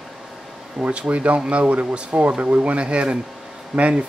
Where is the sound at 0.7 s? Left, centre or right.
Right.